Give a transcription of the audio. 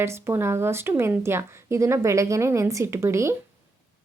2 spoon ಆಗೋಷ್ಟು ಮೆಂತ್ಯ. ಇದನ್ನು ಬೆಳಗ್ಗೆನೇ ನೆನೆಸಿಟ್ಬಿಡಿ.